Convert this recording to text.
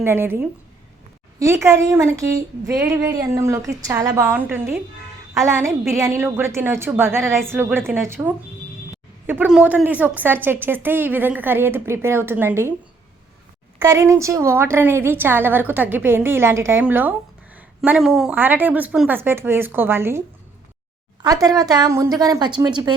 అనేది. ఈ కర్రీ మనకి వేడి వేడి అన్నంలోకి చాలా బాగుంటుంది. అలానే బిర్యానీలో కూడా తినొచ్చు, బగారా రైస్లో కూడా తినొచ్చు. ఇప్పుడు మూతను తీసి ఒకసారి చెక్ చేస్తే ఈ విధంగా కర్రీ అయితే ప్రిపేర్ అవుతుందండి. కర్రీ నుంచి వాటర్ అనేది చాలా వరకు తగ్గిపోయింది. ఇలాంటి టైంలో మనము అర టేబుల్ స్పూన్ పసుపు అయితే వేసుకోవాలి. ఆ తర్వాత ముందుగానే పచ్చిమిర్చి పేస్ట్.